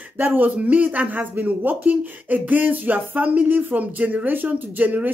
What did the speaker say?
that was made and has been working against your family from generation to generation.